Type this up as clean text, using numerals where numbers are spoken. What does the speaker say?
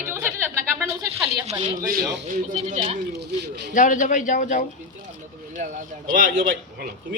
ও সাইডে যাস না, কামরান, ও সাইড খালি একবারে। ও সাইডে যা। যাও রে, যাও ভাই, যাও, যাও। বাবা, ইয়ো ভাই, ভালো। তুমি।